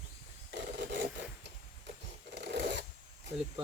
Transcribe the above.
Balik pa.